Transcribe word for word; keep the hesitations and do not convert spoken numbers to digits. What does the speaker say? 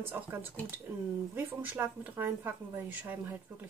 Es auch ganz gut in einen Briefumschlag mit reinpacken, weil die Scheiben halt wirklich